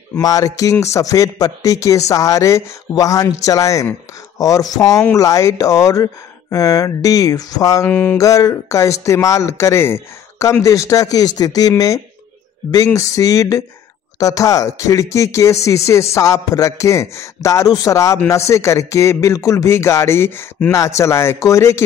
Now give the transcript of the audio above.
Marking सफ़ेद पट्टी के सहारे वाहन चलाएं और फॉग लाइट और डिफॉगर का इस्तेमाल करें। कम दृष्टि की स्थिति में विंडशील्ड तथा खिड़की के शीशे साफ रखें। दारू शराब नशे करके बिल्कुल भी गाड़ी ना चलाएं। कोहरे की।